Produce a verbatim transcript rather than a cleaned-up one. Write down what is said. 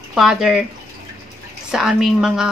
Father, sa aming mga